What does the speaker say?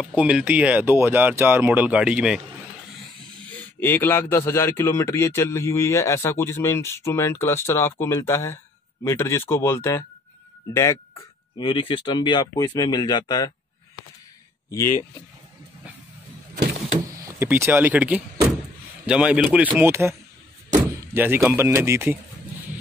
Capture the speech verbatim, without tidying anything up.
आपको मिलती है दो हज़ार चार मॉडल गाड़ी में। एक लाख दस हज़ार किलोमीटर ये चल रही हुई है। ऐसा कुछ इसमें इंस्ट्रूमेंट क्लस्टर आपको मिलता है, मीटर जिसको बोलते हैं। Deck music system भी आपको इसमें मिल जाता है। ये ये पीछे वाली खिड़की जमा बिल्कुल स्मूथ है, जैसी कंपनी ने दी थी।